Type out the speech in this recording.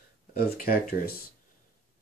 Of Cacturus.